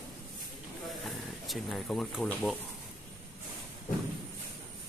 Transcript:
Trên này có một câu lạc bộ.